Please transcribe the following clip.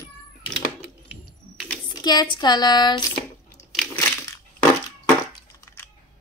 Sketch colors.